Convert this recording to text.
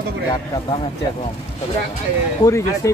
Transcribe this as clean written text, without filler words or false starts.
টাটকা দামের চেয়ে কম। করি যে সেই।